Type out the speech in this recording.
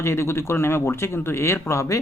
এদিক ওদিক করে নেমে পড়ছে, কিন্তু এর প্রভাবে।